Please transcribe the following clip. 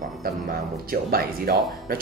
Khoảng tầm 1,7 triệu gì đó. Nói.